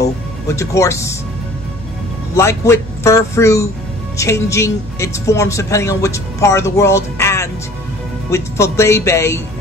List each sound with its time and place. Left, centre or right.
0.0 s speech: centre
2.3 s speech: centre